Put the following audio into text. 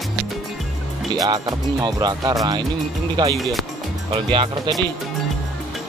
Di akar pun mau berakar. Nah, ini untung di kayu dia. Kalau di akar tadi.